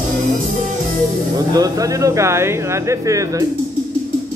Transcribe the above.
Mudou só de lugar, hein? A defesa, hein?